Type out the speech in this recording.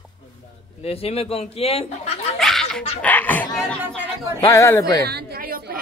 Decime con quién. Vaya, dale pues.